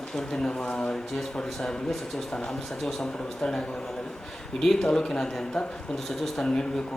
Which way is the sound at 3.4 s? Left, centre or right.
Centre.